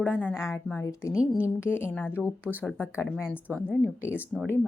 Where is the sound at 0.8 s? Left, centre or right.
Left.